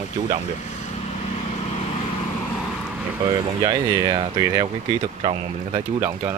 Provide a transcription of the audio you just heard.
Chủ động được. Thì bông giấy thì tùy theo cái kỹ thuật trồng mà mình có thể chủ động cho.